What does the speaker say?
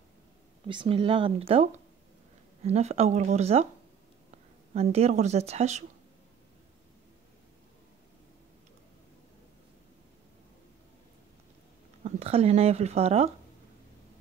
بسم الله. غنبداو هنا في أول غرزه غندير غرزه حشو، غندخل هنايا في الفراغ.